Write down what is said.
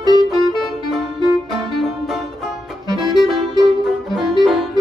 (no speech)